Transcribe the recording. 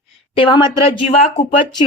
तेव्हा मात्र जीवा खूपच.